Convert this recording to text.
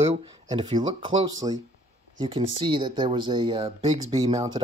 And if you look closely, you can see that there was a Bigsby mounted